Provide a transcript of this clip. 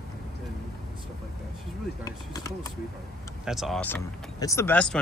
and stuff like that. She's really nice. She's a total sweetheart. That's awesome. It's the best when